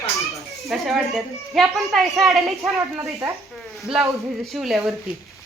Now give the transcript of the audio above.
कशा वाटतात ह्या पण ताई साड्या? लई छान वाटणार इथं ब्लाऊज शिवल्यावरती.